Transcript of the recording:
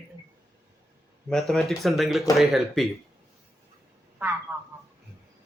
Mathematics ഉണ്ടെങ്കിൽ കുറെ help ചെയ്യും. ആ ആ ആ.